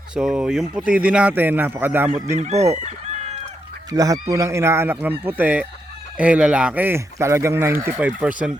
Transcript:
So, yung puti din natin, napakadamot din po. Lahat po ng inaanak ng puti, eh lalaki. Talagang 95%